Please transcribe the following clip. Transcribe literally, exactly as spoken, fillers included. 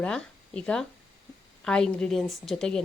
ಈಗ ಆ ಇಂಗ್ರೀಡಿಯೆಂಟ್ಸ್ ಜೊತೆಗೆ.